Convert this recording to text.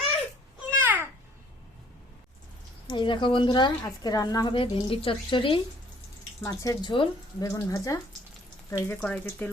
এই দেখো বন্ধুরা, আজকে রান্না হবে ভেন্ডির চচ্চড়ি, মাছের ঝোল, বেগুন ভাজা। তো এই যে কড়াইতে তেল।